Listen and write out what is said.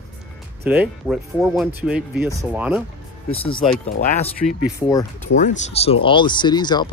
Today, we're at 4128 Via Solano. This is like the last street before Torrance. So all the cities out